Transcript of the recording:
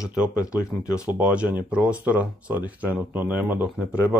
Možete opet kliknuti oslobađanje prostora, sad ih trenutno nema dok ne prebacim.